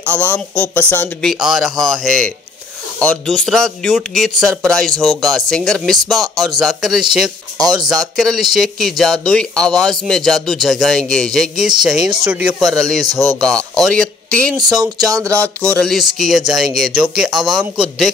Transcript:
आवाम को पसंद भी आ रहा है। और दूसरा ड्यूट गीत सरप्राइज होगा। सिंगर मिसबा और जाकिर अली शेख की जादुई आवाज़ में जादू जगाएंगे। ये गीत शाहीन स्टूडियो पर रिलीज़ होगा और ये 3 सॉन्ग चांद रात को रिलीज़ किए जाएंगे, जो कि आवाम को देख।